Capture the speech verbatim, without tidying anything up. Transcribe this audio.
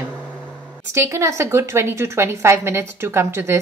It's taken us a good twenty to twenty-five minutes to come to this.